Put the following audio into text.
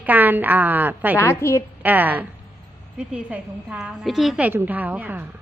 การใส่ถุง สาธิต วิธีใส่ถุงเท้านะ วิธีใส่ถุงเท้าค่ะ